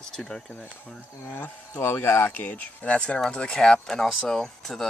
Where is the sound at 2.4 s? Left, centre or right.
Left; by 4.9 s centre.